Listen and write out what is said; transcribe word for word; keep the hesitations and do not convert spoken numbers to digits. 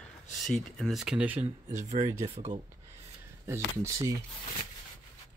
Seat in this condition is very difficult. As you can see.